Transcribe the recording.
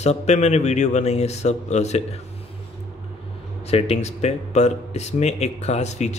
सब पे मैंने वीडियो बनाई है सब सेटिंग्स पे, पर इसमें एक ख़ास फीचर।